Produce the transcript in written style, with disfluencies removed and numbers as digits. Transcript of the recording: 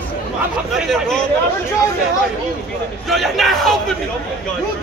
I'm saying right here. No, you're not helping me.